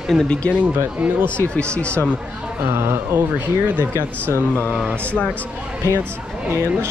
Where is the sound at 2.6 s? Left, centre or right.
Right.